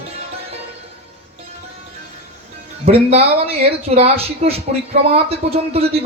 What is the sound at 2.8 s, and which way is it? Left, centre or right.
Speech, right.